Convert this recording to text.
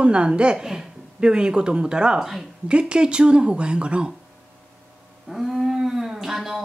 んなんで病院行こうと思ったら、月経中の方がええんかな。